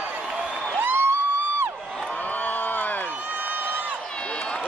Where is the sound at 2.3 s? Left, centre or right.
Left.